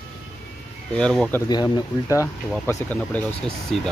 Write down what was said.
तो यार वो कर दिया है हमने उल्टा, तो वापस से करना पड़ेगा उसे सीधा।